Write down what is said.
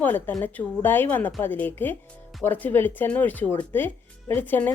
പോലെ തന്നെ ചൂടായി വന്നപ്പോൾ അതിലേക്ക് കുറച്ച് വെളിച്ചെണ്ണ ഒഴിച്ചു കൊടുത്ത് വെളിച്ചെണ്ണ.